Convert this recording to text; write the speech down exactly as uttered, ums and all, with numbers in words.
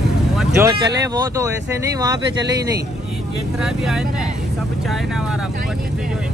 जो चले वो तो ऐसे नहीं, वहाँ पे चले ही नहीं। जेतिरा बि आहिनि न, सब चाइना वारा। मूं वटि।